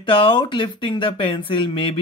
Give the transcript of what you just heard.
Without lifting the pencil, maybe.